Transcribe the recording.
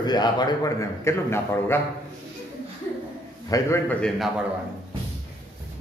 પછી હા પાડવી પડે ને, કેટલું ના પાડવું કા? હૈદ હોય ને પછી ના પાડવાની.